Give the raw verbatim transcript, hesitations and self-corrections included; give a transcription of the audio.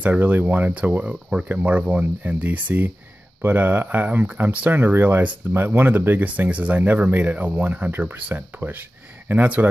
I really wanted to work at Marvel and, and D C, but uh, I'm, I'm starting to realize my, one of the biggest things is I never made it a one hundred percent push. And that's what I